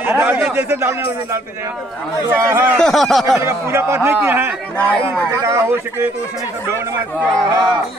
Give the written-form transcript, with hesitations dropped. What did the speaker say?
डालिए, जैसे डालने वैसे डालते जाइए। स्वाहा। पूजा पाठ नहीं किए हैं। हो सके तो उसमें सब नमः स्वाहा।